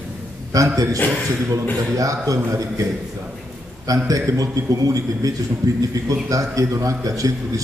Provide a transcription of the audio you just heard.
Tante risorse di volontariato è una ricchezza, tant'è che molti comuni che invece sono più in difficoltà chiedono anche al centro di